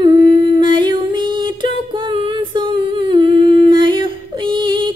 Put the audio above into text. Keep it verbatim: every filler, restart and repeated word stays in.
يميتكم ثم يحييكم.